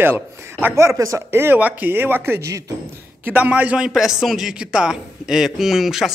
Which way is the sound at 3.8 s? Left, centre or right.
Centre.